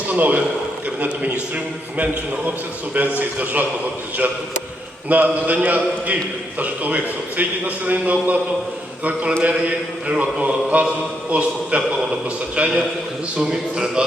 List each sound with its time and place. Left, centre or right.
0.1 s a man's voice: right
2.9 s a man's voice: right
5.0 s a man's voice: right
9.4 s a man's voice: right